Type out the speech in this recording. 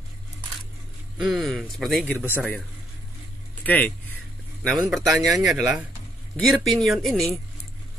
Sepertinya gear besar ya. Oke. Namun pertanyaannya adalah, gear pinion ini